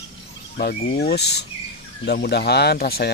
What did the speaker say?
Bagus. Mudah-mudahan rasanya.